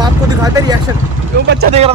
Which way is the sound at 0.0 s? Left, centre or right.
Centre.